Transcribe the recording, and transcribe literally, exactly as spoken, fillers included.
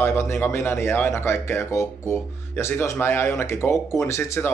Aivot niin kuin minä, niin jää aina kaikkea koukkuun. Ja sit jos mä jään jonnekin koukkuun, niin sit sitä.